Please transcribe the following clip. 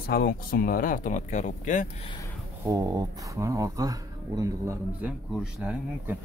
Salon qismlari avtomat korobka. Xo'p, mana orqa o'rindiqlarimizni ham ko'rishlaring mumkin.